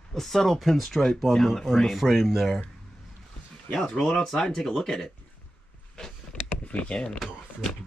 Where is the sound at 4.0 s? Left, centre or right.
Centre.